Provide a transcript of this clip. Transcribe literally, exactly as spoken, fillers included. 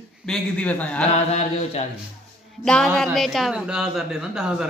बे की वैसा यार। दस हज़ार जो चाहे। दस हज़ार दे चाहे। दस हज़ार देना, दस हज़ार।